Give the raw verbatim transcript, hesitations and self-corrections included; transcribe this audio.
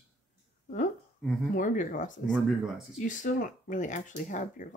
Huh? Mm-hmm. More beer glasses. More beer glasses. You still don't really actually have beer glasses.